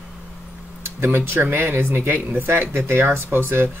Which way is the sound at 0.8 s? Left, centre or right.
Right.